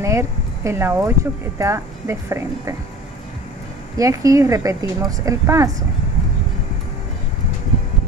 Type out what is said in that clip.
En la 8 que está de frente. Y aquí repetimos el paso.